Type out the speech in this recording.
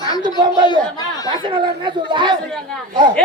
அந்த போகும்போது பசங்க எல்லாம் என்ன சொல்லுவாங்க?